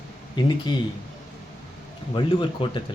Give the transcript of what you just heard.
இன்றைக்கி வள்ளுவர் கோட்டத்தில்.